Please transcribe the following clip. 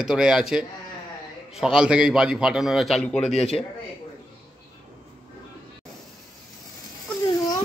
ভেতরে আছে। সকাল থেকেই বাজি ফাটানোরা চালু করে দিয়েছে।